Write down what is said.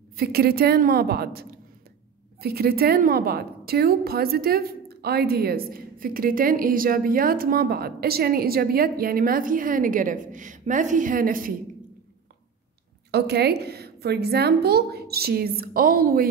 فكرتين مع بعض، فكرتين مع بعض، two positive ideas، فكرتين إيجابيات مع بعض. إيش يعني إيجابيات؟ يعني ما فيها negative، ما فيها نفي. Okay, for example, she's always.